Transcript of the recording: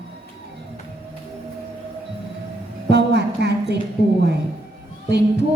ประวัติการเจ็บป่วย เป็นผู้